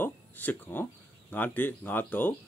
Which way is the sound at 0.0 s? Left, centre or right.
Left.